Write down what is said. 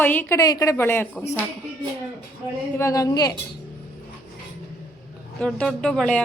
ಈ ಕಡೆ ಈ ಕಡೆ ಬಳೆ ಹಾಕು, ಸಾಕು. ಇವಾಗ ಹಂಗೆ ದೊಡ್ಡ ದೊಡ್ಡ ಬಳೆ.